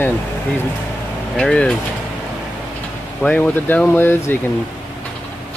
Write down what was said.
There he is, playing with the dome lids. He can